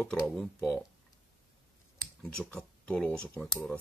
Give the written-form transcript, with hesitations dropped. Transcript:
Lo trovo un po' giocattoloso come colorazione.